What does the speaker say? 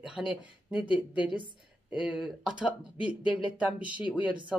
Hani ne deriz? Bir devletten bir şey uyarısı.